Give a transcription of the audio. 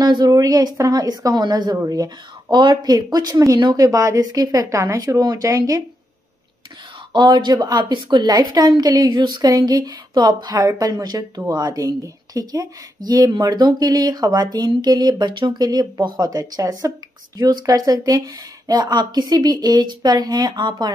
ज़रूरी है, इस तरह इसका होना ज़रूरी है। और फिर कुछ महीनों के बाद इसके इफेक्ट आना शुरू हो जाएंगे और जब आप इसको लाइफ टाइम के लिए यूज़ करेंगे तो आप हर पल मुझे दुआ देंगे, ठीक है। ये मर्दों के लिए, ख़वातीन के लिए, बच्चों के लिए बहुत अच्छा है, सब यूज़ कर सकते हैं। आप किसी भी एज पर हैं, आप।